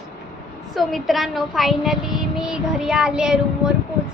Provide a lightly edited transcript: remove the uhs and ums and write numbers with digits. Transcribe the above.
So मित्रांनो, finally मी घरी आले आहे, रूमवर.